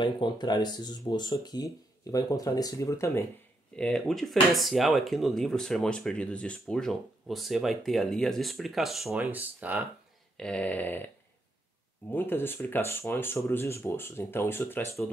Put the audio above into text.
Vai encontrar esses esboços aqui e vai encontrar nesse livro também. O diferencial é que no livro Sermões Perdidos de Spurgeon, você vai ter ali as explicações, tá? Muitas explicações sobre os esboços. Então isso traz todo